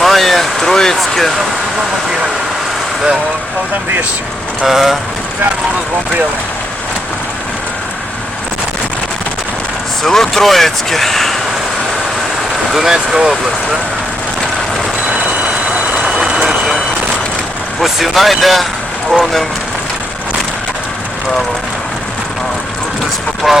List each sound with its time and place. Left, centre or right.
0.0 s a sound: centre
4.6 s speech: centre
10.0 s speech: centre
12.7 s speech: centre
15.0 s train: right
16.0 s vehicle: right
17.7 s speech: centre
23.5 s speech: centre